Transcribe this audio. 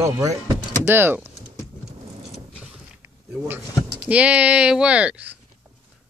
Dope, right? Dope. It works. Yay, it works.